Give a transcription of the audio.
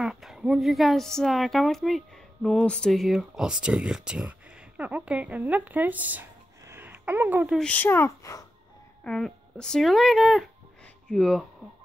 Would you guys come with me? No, I'll stay here. I'll stay here too. Okay, in that case, I'm gonna go to the shop. And see you later. Yeah.